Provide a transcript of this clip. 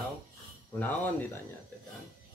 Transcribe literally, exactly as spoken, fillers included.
Kunaon ditanya teh kan.